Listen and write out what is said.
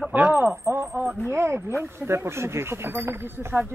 O, nie, większe. Te po 30. Bo nie słyszałam.